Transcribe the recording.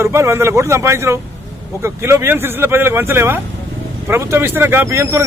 రూపాయలు వందల కోట్లు సంపాదించినావు. ఒక కిలో బియ్యం సిరిసిల్ల ప్రజలకు వంచలేవా? ప్రభుత్వం ఇస్తున్న బియ్యంతో.